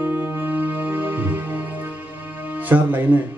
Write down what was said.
चार लाईन आहे.